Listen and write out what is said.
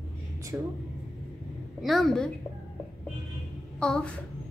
To number of.